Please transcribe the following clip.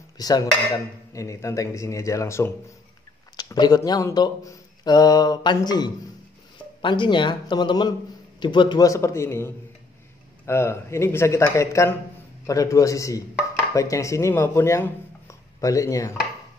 Bisa menggunakan ini tenteng di sini aja langsung. Berikutnya untuk panci. Pancinya teman-teman dibuat dua seperti ini. Ini bisa kita kaitkan pada dua sisi, baik yang sini maupun yang baliknya.